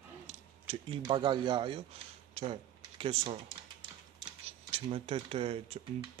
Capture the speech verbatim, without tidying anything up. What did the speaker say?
Cioè il bagagliaio, cioè che so, ci mettete, cioè, un